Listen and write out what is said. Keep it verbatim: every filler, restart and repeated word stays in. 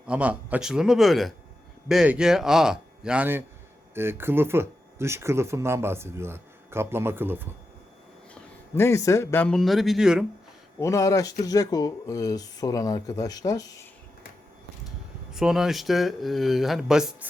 Ama açılımı böyle. B G A yani e, kılıfı, dış kılıfından bahsediyorlar. Kaplama kılıfı. Neyse, ben bunları biliyorum. Onu araştıracak o e, soran arkadaşlar. Sonra işte e, hani basit.